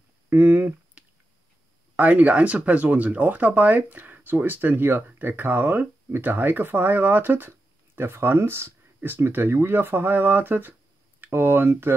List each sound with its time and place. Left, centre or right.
0.3 s speech: right
1.0 s a sound: centre
2.0 s speech: right